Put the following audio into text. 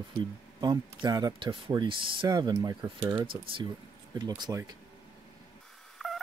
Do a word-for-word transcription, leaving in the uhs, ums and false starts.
If we bump that up to forty-seven microfarads, let's see what it looks like.